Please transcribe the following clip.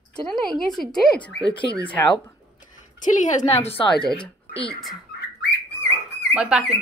Didn't it? Yes, it did. With Kiwi's help. Tilly has now decided eat my backing.